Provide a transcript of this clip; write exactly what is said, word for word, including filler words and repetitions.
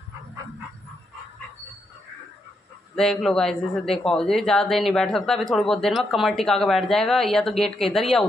देख लो गाइस, इसे देखो, ये ज़्यादा देर नहीं बैठ सकता, अभी थोड़ी बहुत देर में कमर टिका के बैठ जाएगा, या तो गेट के इधर या।